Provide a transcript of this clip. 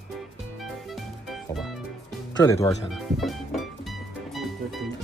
好吧，这得多少钱呢？